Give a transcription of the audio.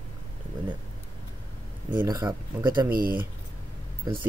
ถูกไหมเนี่ย นี่นะครับ มันก็จะมีเป็น